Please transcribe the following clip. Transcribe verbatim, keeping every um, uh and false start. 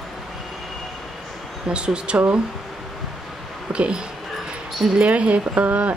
La Toe. Okay, and there I have a.